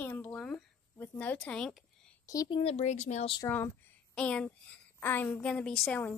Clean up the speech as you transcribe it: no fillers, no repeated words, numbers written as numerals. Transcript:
Emblem with no tank, keeping the Briggs Maelstrom, and I'm going to be selling